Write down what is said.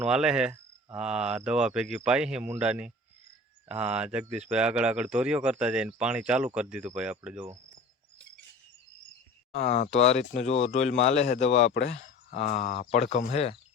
હાલે છે. હા, દવા ભેગી પાઈ છે મુંડાની. હા, જગદીશભાઈ આગળ આગળ તોરીઓ કરતા જાય ને પાણી ચાલુ કરી દીધું ભાઈ આપણે. જુઓ, હા, તો આ રીતનું જો ડોલમાં હાલે છે દવા આપણે. હા, પડકમ છે.